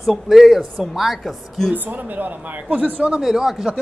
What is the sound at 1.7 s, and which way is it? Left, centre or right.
Speech, right.